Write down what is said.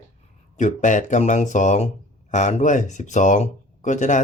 8.8กำลัง2หารด้วย 12 ก็จะได้